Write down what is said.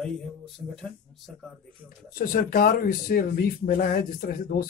है वो संगठन सरकार देखे। सो सरकार इससे रिलीफ मिला है, जिस तरह से दो।